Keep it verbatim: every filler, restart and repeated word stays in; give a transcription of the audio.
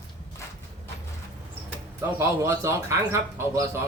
ต้องเผาหัวสองครั้งครับเผาหัวสอง